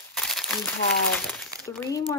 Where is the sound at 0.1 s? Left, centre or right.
Centre.